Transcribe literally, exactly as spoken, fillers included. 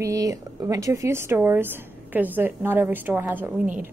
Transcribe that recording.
We went to a few stores because not every store has what we need.